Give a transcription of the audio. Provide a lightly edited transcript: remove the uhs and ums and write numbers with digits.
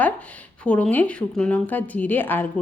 ফোড়নে শুকনো লঙ্কা, জিরে আর।